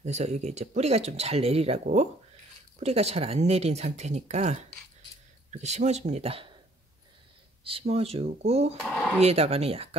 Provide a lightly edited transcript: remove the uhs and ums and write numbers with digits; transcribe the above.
그래서 이게 이제 뿌리가 좀 잘 내리라고, 뿌리가 잘 안 내린 상태니까 이렇게 심어줍니다. 심어주고 위에다가는 약간.